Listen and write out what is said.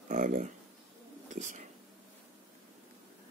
على 9.